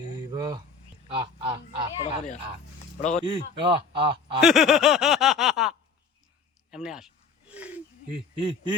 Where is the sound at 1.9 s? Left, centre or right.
Centre.